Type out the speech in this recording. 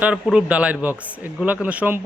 Proof ডালাইর box, এগুলো কিন্তু সম্পূর্ণ।